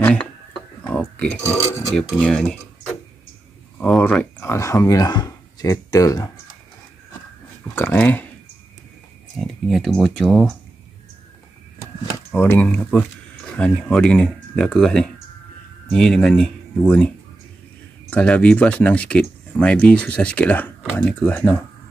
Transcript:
Okey, dia punya ni. Alright, alhamdulillah, settle. Buka eh. Dia punya tu bocor. O-ring apa? Ha, ni O-ring ni dah keras ni. Ni dengan ni, dua ni. Kalau Viva senang sikit, Myvi susah sikit lah. Ha, ni keras no.